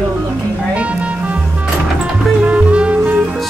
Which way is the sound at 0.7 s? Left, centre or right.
Centre.